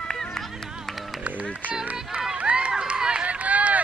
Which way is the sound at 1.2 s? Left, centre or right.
Right.